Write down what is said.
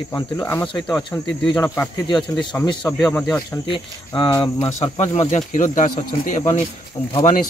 ପହଞ୍ଚିଲୁ। ଆମ ସହିତ ଅଛନ୍ତି ଦୁଇ ଜଣ ପ୍ରାର୍ଥୀ ଯିଏ ଅଛନ୍ତି, ସମିତି ସଭ୍ୟ ମଧ୍ୟ ଅଛନ୍ତି, ସରପଞ୍ଚ ମଧ୍ୟ କ୍ଷୀରୋଦ ଦାସ ଅଛନ୍ତି ଏବଂ ଭବାନୀ।